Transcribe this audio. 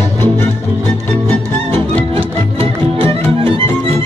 (no speech)